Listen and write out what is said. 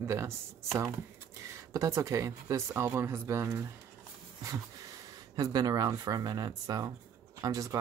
This. So, but that's okay. This album has been around for a minute, so I'm just glad.